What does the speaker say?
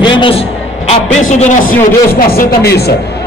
Vemos a bênção do nosso Senhor Deus com a Santa Missa.